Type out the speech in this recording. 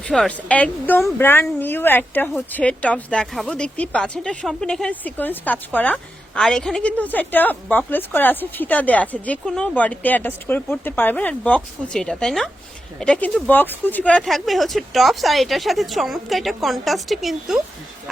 Shorts একদম brand new একটা হচ্ছে টপস দেখাবো, দেখতেই পাচ্ছেন এটা সম্পূর্ণ এখানে সিকোয়েন্স কাজ করা। আর এখানে কিন্তু হচ্ছে একটা বকলেস করা আছে, ফিতা দেওয়া আছে, যে কোনো বডিতে অ্যাডজাস্ট করে পড়তে পারবেন। আর বক্স কুচি এটা, তাই না? এটা কিন্তু বক্স কুচি করা থাকবে, হচ্ছে টপস। আর এটার সাথে চমৎকার একটা কন্ট্রাস্টে কিন্তু।